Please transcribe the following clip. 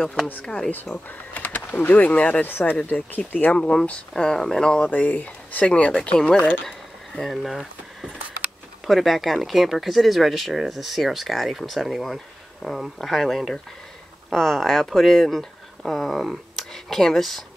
From the Scotty, so in doing that I decided to keep the emblems and all of the insignia that came with it and put it back on the camper because it is registered as a Sierra Scotty from 71, a Highlander. I put in canvas.